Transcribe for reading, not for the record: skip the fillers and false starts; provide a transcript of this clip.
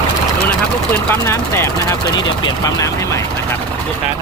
ดูนะครับลูกปืนปั๊มน้ำแตกนะครับ ตัวนี้เดี๋ยวเปลี่ยนปั๊มน้ำให้ใหม่นะครับลูกค้า